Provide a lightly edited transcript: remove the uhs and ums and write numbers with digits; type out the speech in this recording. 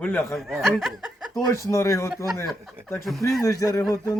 Бляха, точно реготуни. Так що прізвище Реготуни.